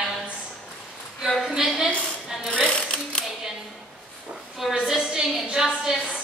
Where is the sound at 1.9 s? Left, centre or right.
Left.